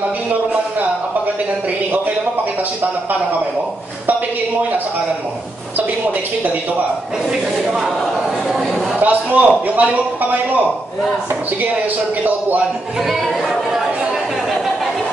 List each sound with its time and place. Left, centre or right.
9.0 s a man's voice: right
13.1 s speech: centre